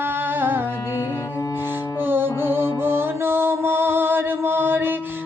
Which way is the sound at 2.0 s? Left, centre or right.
Right.